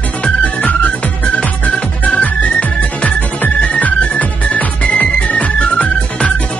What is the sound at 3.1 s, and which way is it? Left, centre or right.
Music, left.